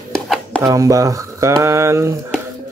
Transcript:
Tambahkan.